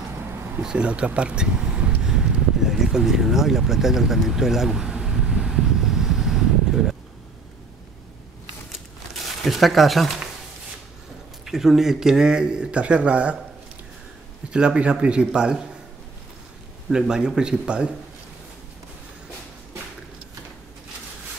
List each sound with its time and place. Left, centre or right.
0.2 s a sound: right
0.6 s a sound: centre
8.7 s crumpling: centre
11.4 s speech: centre
14.5 s speech: centre
17.1 s speech: centre